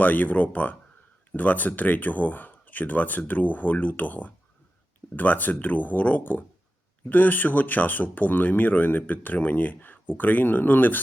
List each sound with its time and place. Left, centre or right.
0.0 s speech: left